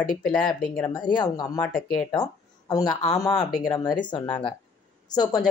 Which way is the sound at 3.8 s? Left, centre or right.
Centre.